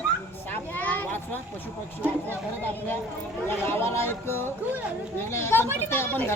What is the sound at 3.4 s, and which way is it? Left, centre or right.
Speech, left.